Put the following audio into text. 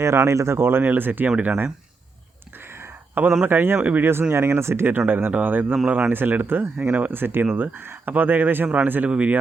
റാണിയിലത്തെ കോളനികൾ സെറ്റ് ചെയ്യാൻ വേണ്ടിയിട്ടാണ്. അപ്പോൾ നമ്മൾ കഴിഞ്ഞ വീഡിയോസ് ഞാനിങ്ങനെ സെറ്റ് ചെയ്തിട്ടുണ്ടായിരുന്നു കേട്ടോ. അതായത് നമ്മൾ റാണി സെല്ലെടുത്ത് ഇങ്ങനെ സെറ്റ് ചെയ്യുന്നത്. അപ്പോൾ അത് ഏകദേശം റാണി സെല്ല് ഇപ്പോൾ.